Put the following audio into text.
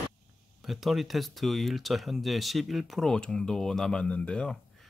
배터리 테스트 2일차 현재 11% 정도 남았는데요.